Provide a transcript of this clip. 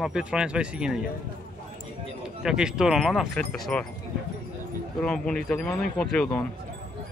Pedro Florence vai seguindo aí. Tem aquele tourão lá na frente, pessoal. Tourão bonito ali, mas não encontrei o dono.